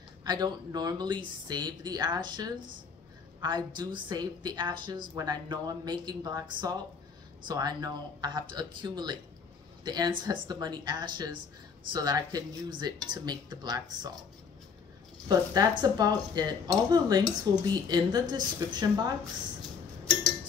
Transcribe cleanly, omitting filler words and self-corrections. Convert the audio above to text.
I don't normally save the ashes. I do save the ashes when I know I'm making black salt, so I know I have to accumulate the ancestor money ashes so that I can use it to make the black salt. But that's about it. All the links will be in the description box.